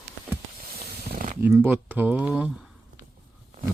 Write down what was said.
인버터.